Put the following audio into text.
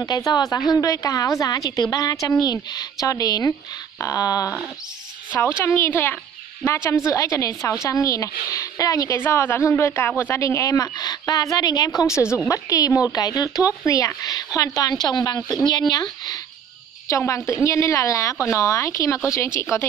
Cái giò dáng hương đuôi cáo giá chỉ từ 300.000 cho đến 600.000 thôi ạ. 350 cho đến 600.000 này. Đây là những cái giò dáng hương đuôi cáo của gia đình em ạ. Và gia đình em không sử dụng bất kỳ một cái thuốc gì ạ. Hoàn toàn trồng bằng tự nhiên nhá. Trồng bằng tự nhiên nên là lá của nó ấy, khi mà cô chú anh chị có thể.